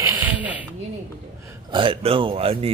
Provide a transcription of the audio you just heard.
I know, you need to do it. I know, I need.